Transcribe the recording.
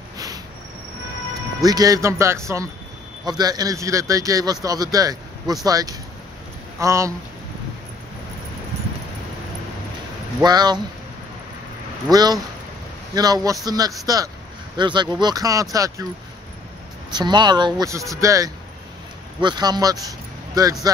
We gave them back some of that energy that they gave us the other day. Was like, well, you know, what's the next step? They was like, well, we'll contact you tomorrow, which is today, with how much the exact